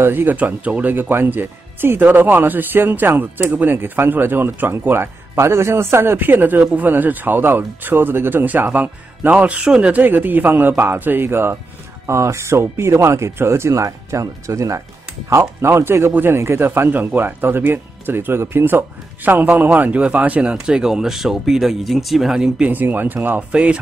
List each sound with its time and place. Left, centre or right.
0.0 s speech: right
12.1 s speech: right
15.2 s speech: right; by 22.5 s centre
22.6 s speech: right
23.5 s speech: centre